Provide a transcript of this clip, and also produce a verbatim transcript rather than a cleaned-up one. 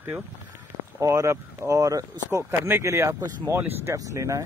हो और और उसको करने के लिए आपको स्मॉल स्टेप्स लेना है।